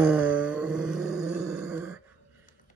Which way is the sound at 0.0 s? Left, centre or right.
Centre.